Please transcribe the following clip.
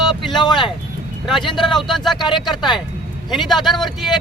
पिल्लावळ आहे, राजेंद्र राऊतांचा कार्यकर्ता आहे. ह्यांनी दादांवरती एक